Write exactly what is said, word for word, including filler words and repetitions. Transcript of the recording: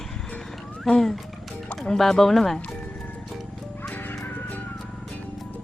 Ah, ang babaw naman.